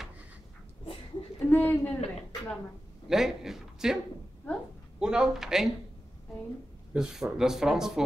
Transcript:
Nee, nee, nee, nee. Laat maar. Nee? Tim? Wat? Uno? 1? 1. Dat is Frans. Dat is Frans voor.